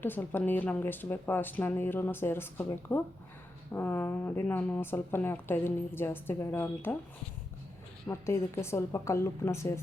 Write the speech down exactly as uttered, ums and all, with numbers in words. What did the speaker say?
ಸ್ವಲ್ಪ ನೀರು ನಮ್ಗೆ ಎಷ್ಟು ಬೇಕೋ ಅಷ್ಟನ್ನ ನೀರನ್ನು ಸೇರಿಸ್ಕೋಬೇಕು. ನೋಡಿ, ನಾನು ಸ್ವಲ್ಪನೇ ಹಾಕ್ತಾಯಿದ್ದೀನಿ, ನೀರು ಜಾಸ್ತಿ ಬೇಡ ಅಂತ. ಮತ್ತು ಇದಕ್ಕೆ ಸ್ವಲ್ಪ ಕಲ್ಲುಪ್ಪನ್ನ ಸೇರಿಸಿ.